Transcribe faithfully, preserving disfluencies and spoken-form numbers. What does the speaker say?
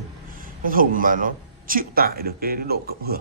Cái thùng mà nó chịu tải được cái độ cộng hưởng.